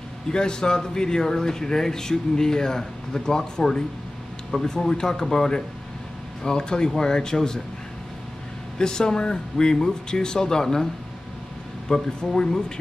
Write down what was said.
You guys saw the video earlier today shooting the Glock 40, but before we talk about it, I'll tell you why I chose it. This summer we moved to Soldotna, but before we moved